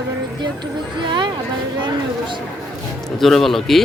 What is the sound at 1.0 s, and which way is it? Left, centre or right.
Speech, right.